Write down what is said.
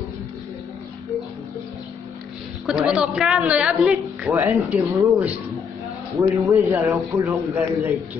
كنت متوقعة انه يقابلك؟ وانت بروسنا والوزراء كلهم قالوا لي.